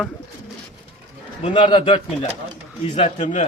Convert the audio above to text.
Bunlar da 4 milyar. İzletimli.